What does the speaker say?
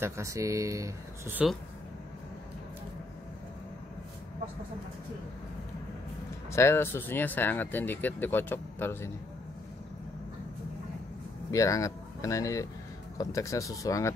Kita kasih susu. Saya susunya saya angetin dikit, dikocok, taruh sini biar hangat, karena ini konteksnya susu hangat.